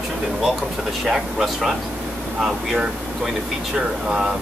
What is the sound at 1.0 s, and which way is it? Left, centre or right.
Speech, centre.